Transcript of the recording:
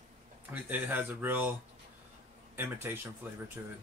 It has a real imitation flavor to it.